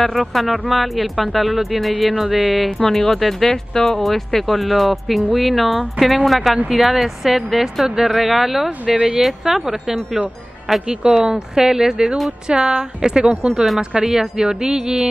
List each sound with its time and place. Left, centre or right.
0.0 s speech: centre
2.8 s speech: centre